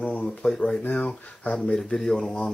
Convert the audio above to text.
On the plate right now. I haven't made a video in a long